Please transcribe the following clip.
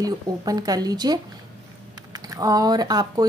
Open कर लीजिए और आपको।